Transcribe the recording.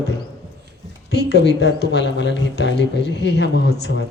ती कविता तुम्हाला मला लिहिता आली पाहिजे, हे ह्या महोत्सवात.